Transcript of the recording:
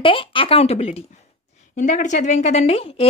అంటే అకౌంటబిలిటీ. ఇందాక చదివాం కదండి.